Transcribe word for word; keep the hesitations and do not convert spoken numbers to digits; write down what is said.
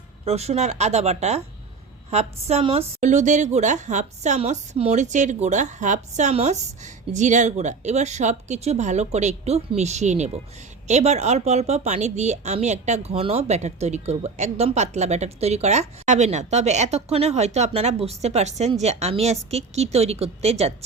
রসুন আর আদা বাটা, হাফ চামচ হলুদের গুঁড়া, হাফ চামচ মরিচের গুঁড়া, হাফ চামচ জিরার গুঁড়া। এবার সব কিছু ভালো করে একটু মিশিয়ে নেব। এবার অল্প অল্প পানি দিয়ে আমি একটা ঘন ব্যাটার তৈরি করব। একদম পাতলা ব্যাটার তৈরি করা যাবে না। তবে এতক্ষণে হয়তো আপনারা বুঝতে পারছেন যে আমি আজকে কি তৈরি করতে যাচ্ছি।